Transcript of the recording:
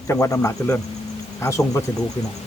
จังหวัดอำนาจเจริญ หาส่งพัสดุพี่น้อง